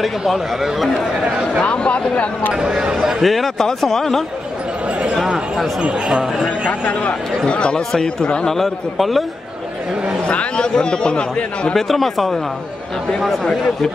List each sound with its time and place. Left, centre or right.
0.3 s a man's voice: centre
1.6 s speech: left
2.5 s speech: centre
3.3 s a man's voice: centre
6.1 s speech: centre
6.8 s speech: left
8.5 s a man's voice: centre
10.2 s speech: left
11.7 s a man's voice: centre
13.4 s a man's voice: centre